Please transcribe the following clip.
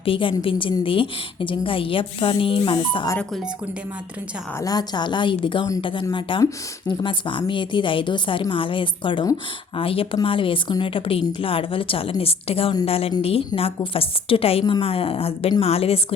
హ్యాపీగా అనిపించింది. నిజంగా అయ్యప్పని మనసారా కొలుసుకుంటే మాత్రం చాలా చాలా ఇదిగా ఉంటుందన్నమాట. ఇంకా మా స్వామి అయితే ఇది ఐదోసారి మాల వేసుకోవడం. అయ్యప్ప మాల వేసుకునేటప్పుడు ఇంట్లో ఆడవాళ్ళు చాలా నిష్టగా ఉండాలండి. నాకు ఫస్ట్ టైం మా హస్బెండ్ మాల వేసుకుని.